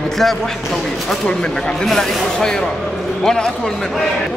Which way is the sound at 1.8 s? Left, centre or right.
Centre.